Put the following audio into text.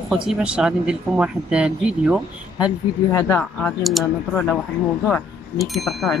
خوتي باش غادي ندير لكم واحد الفيديو. هذا الفيديو هذا غادي نهضروا على واحد الموضوع اللي كيطرحوا.